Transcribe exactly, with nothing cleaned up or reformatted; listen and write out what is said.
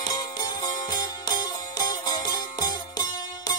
(no speech)